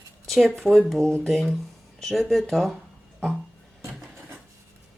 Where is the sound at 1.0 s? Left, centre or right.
Centre.